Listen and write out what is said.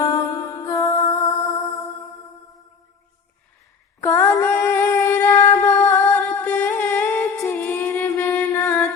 অঙ্গ। কালের আবর্তে চিরবে না।